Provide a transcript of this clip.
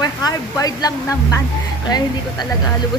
Harvard lang naman. Kaya hindi ko talaga lubos.